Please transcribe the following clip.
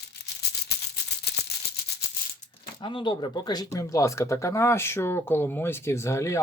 А ну добре, покажіть мені, будь ласка, так а нащо Коломойський взагалі?